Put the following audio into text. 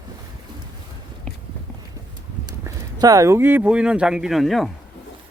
자, 여기 보이는 장비는요.